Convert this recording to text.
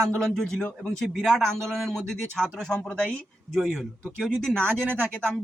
আন্দোলন চলছিল এবং সেই বিরাট আন্দোলনের মধ্যে দিয়ে ছাত্র সম্প্রদায়ই জয়ী হলো। তো কেউ যদি না জেনে থাকে, তো আমি